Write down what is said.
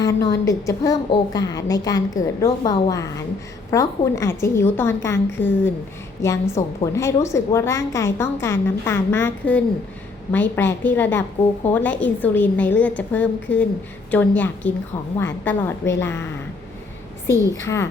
การนอนดึกจะเพิ่มโอกาสในการเกิดโรคเบาหวาน เพราะคุณอาจจะหิวตอนกลางคืน ยังส่งผลให้รู้สึกว่าร่างกายต้องการน้ำตาลมากขึ้น ไม่แปลกที่ระดับกลูโคสและอินซูลินในเลือดจะเพิ่มขึ้น จนอยากกินของหวานตลอดเวลา 4 ค่ะ